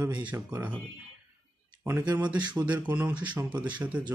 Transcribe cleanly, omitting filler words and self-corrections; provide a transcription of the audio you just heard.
হিসাব করা হবে। অনেকের মধ্যে সুদের কোনো অংশ সম্পদের সাথে।